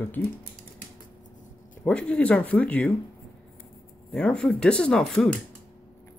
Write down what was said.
Cookie. Fortune cookies aren't food, you. They aren't food. This is not food.